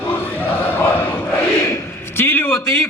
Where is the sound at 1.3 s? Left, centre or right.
Left.